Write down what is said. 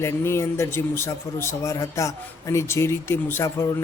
પ્લેનની અંદર જે મુસાફરો સવાર હતા અને જે રીતે મુસાફરોના.